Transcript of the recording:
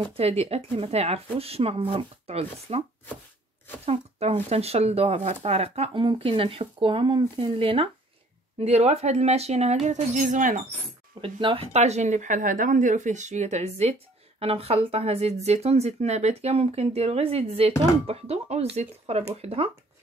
المبتدئات اللي ما تعرفوش ما عمرهم قطعوا البصله، تنقطعوهم تنشلضوها بهذه الطريقة، وممكن نحكوها، ممكن لينا نديروها في هذه الماشينه هذه تجي زوينة. وعندنا واحد الطاجين اللي بحال هذا غنديروا فيه شوية تاع الزيت، أنا مخلطه هنا زيت الزيتون زيت النباتية، ممكن ديروا غير زيت الزيتون بوحدو أو الزيت الأخرى بوحدها.